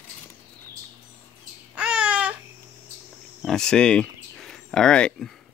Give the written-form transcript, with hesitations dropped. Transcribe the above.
I see. All right.